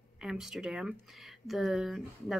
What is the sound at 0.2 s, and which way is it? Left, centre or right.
Speech, centre.